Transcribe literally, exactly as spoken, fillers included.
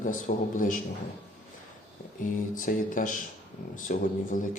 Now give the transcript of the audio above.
Для свого ближнього. І це є теж сьогодні велике.